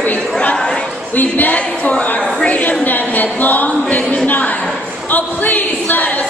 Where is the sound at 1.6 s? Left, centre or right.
Left.